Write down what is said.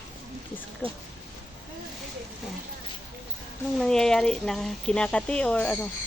Diyos ko. Anong nangyayari? Na kinakati or ano?